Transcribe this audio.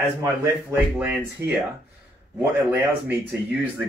As my left leg lands here, what allows me to use the